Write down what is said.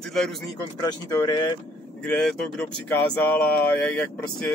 Tyhle různé konspirační teorie, kde to kdo přikázal a jak prostě.